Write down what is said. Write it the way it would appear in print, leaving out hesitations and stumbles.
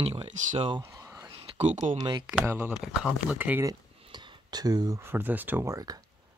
Anyway, so Google make it a little bit complicated for this to work.